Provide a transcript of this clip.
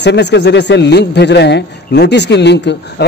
SMS के जरिए से लिंक भेज रहे हैं, नोटिस की लिंक।